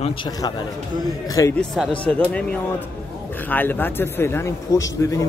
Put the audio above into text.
چه خبره. خیلی سر و صدا نمیاد، خلوت. فعلا این پشت ببینیم.